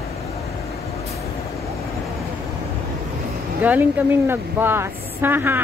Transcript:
Galing kaming nag-bus.